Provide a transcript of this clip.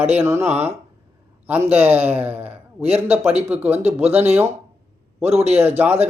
அடையணும்னா அந்த உயர்ந்த படிப்புக்கு வந்து புதனையும் ஒருவருடைய ஜாதக.